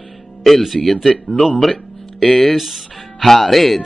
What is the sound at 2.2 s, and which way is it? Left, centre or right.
Speech, left.